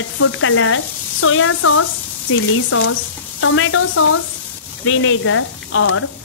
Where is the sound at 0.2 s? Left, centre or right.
Left.